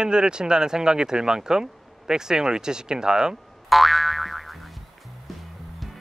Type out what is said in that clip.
핸드를 친다는 생각이 들 만큼 백스윙을 위치시킨 다음.